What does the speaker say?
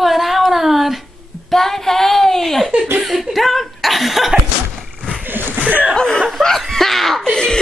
What I want, but hey, don't.